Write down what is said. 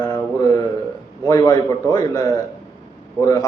ஒரு நோய்வாய்ப்பட்டோ இல்லை ஒரு.